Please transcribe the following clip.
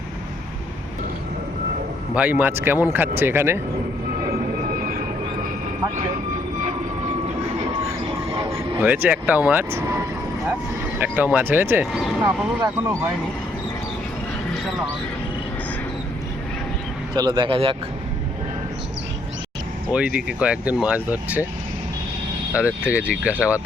ভাই, মাছ কেমন খাচ্ছে এখানে? হয়েছে একটাও মাছ? হ্যাঁ? একটাও মাছ হয়েছে? না, আপাতত এখনো হয়নি, ইনশাল্লাহ হবে। চলো দেখা যাক। ওই দিকে কয়েকজন মাছ ধরছে, তাদের থেকে জিজ্ঞাসাবাদ।